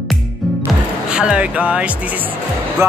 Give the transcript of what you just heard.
Hello guys, this is